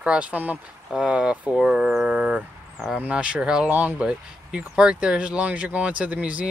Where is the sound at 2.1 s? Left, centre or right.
Centre.